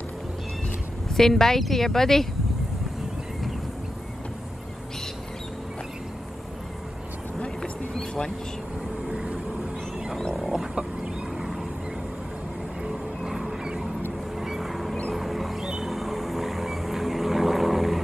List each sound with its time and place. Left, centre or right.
1.1 s speech: centre
9.1 s vehicle: centre
10.3 s a sound: centre
10.7 s chicken: right
13.2 s a sound: centre
14.4 s boat: centre
15.1 s music: centre
15.9 s vehicle: centre